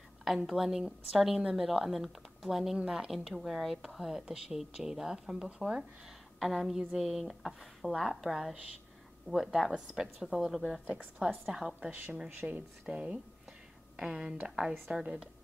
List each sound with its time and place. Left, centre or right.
0.4 s a woman's voice: centre
11.4 s a woman's voice: centre
12.3 s speech: right
12.5 s a woman's voice: centre